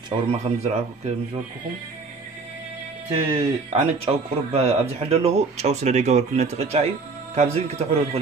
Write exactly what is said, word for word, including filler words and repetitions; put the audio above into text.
ጨው ድማ ከም ዝረኣኹ ከም ዝበልኩኹም እቲ ኣነ ጨው ቁርብ ኣብዚ ሕል ዘለኹ ጨው ስለ ዘይገበርኩ ነቲ ቅጫ እዩ። ካብዚ ግን ክተሕሮ ትኽእሉ።